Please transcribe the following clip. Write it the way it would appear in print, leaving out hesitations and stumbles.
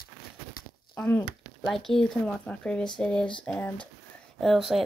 Like, you can watch my previous videos and it'll say.